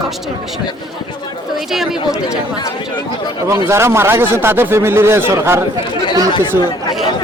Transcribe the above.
কষ্টের বিষয়। তো এটাই আমি বলতে চাইবো আজকের জন্য। এবং যারা মারা গেছেন তাদের ফ্যামিলির সরকার কোনো কিছু?